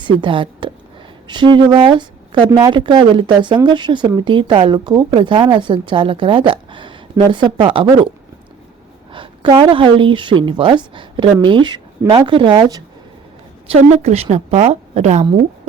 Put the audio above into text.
ಸಿದ್ಧಾರ್ಥ್ ಶ್ರೀನಿವಾಸ್, ಕರ್ನಾಟಕ ದಲಿತ ಸಂಘರ್ಷ ಸಮಿತಿ ತಾಲೂಕು ಪ್ರಧಾನ ಸಂಚಾಲಕರಾದ ನರಸಪ್ಪ ಅವರು, ಕಾರಹಳ್ಳಿ ಶ್ರೀನಿವಾಸ್, ರಮೇಶ್, ನಾಗರಾಜ್, ಚನ್ನಕೃಷ್ಣಪ್ಪ, ರಾಮು.